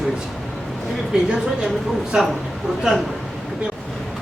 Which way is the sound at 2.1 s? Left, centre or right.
Centre.